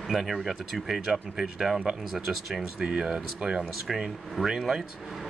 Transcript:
And then here we got the two page up and page down buttons that just change the display on the screen. Rain light.